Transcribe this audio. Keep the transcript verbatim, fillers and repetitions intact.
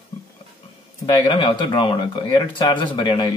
Diagram ಯಾವತ್ತೂ draw ಮಾಡಬೇಕು. ಎರಡು ಚಾರ್ಜಸ್ ಬರೆಯೋಣ ಇಲ್ಲಿ.